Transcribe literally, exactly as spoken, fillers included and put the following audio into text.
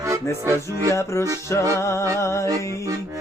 Не скажу я прощай.